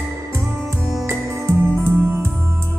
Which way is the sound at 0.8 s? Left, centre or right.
Right.